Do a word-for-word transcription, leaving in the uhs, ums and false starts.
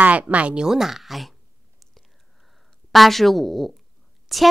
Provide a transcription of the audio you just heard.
买牛奶。八十五。